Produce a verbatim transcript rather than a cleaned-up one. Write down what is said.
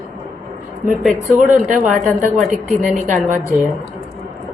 మీ pets కూడా ఉంటే వాటంతకు వాటికి తిననీకి అలవాటు చేయండి.